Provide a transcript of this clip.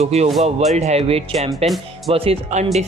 जो कि होगा world heavyweight champion versus.